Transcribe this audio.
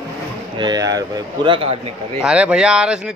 अरे यार भाई, पूरा कार्ड निकाले। अरे भैया, आरस नहीं।